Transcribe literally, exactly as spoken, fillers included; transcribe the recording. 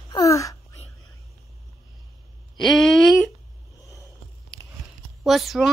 Uh. What's wrong?